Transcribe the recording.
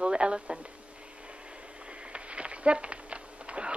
Elephant. Except.